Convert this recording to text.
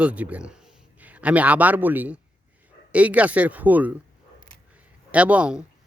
দিবেন। আমি আবার বলি, এই গাছের ফুল এবং